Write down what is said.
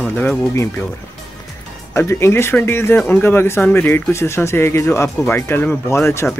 मतलब है वो भी इम्प्योर है। अब जो इंग्लिश फंटील्स हैं उनका पाकिस्तान में रेट कुछ इस तरह से है कि जो आपको वाइट कलर में बहुत अच्छा।